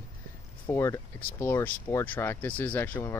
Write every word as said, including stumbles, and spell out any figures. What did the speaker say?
Ford Explorer Sport Trac. This is actually one of our